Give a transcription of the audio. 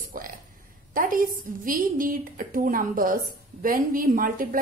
Square. That is, we need two numbers when we multiply.